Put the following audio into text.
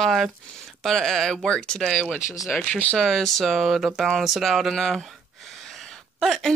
But I work today, which is exercise, so it'll balance it out enough. But